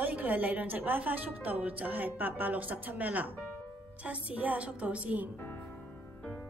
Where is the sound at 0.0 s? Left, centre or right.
Right.